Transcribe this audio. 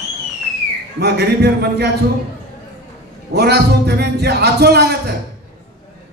म गरीबेर मनक्या छु। ओरासु तमेन जे आचो लागच।